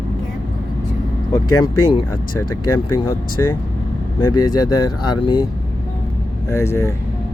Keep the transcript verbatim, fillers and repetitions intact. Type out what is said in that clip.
ও camping, আচ্ছা এটা camping হচ্ছে মেবি। এই যে এদের আর্মি, এই যে।